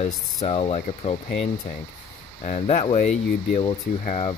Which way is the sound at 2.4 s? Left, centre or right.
Left.